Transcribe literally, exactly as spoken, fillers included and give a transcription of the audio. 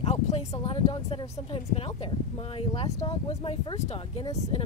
Outplace a lot of dogs that have sometimes been out there. My last dog was my first dog, Guinness, in a